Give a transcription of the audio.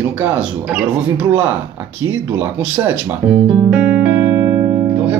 No caso, agora eu vou vir para o Lá, aqui do Lá com sétima. Então,